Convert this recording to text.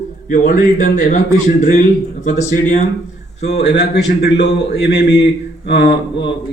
We already done the evacuation drill for the stadium. So evacuation డ్రిల్లో ఏమేమి